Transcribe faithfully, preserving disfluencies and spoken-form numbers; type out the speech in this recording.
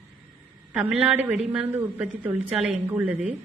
தமிழ்நாடு வெடிமருந்து உற்பத்தி தொழிற்சாலை எங்கு உள்ளது?